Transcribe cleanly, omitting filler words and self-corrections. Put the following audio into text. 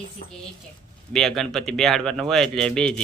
બે ગણપતિ બેહાડવાના હોય એટલે બે.